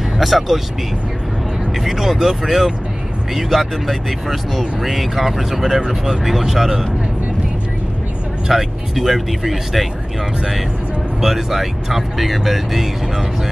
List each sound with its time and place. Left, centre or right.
0.2 s speech: centre
1.9 s speech: centre
8.5 s speech: centre
11.1 s speech: centre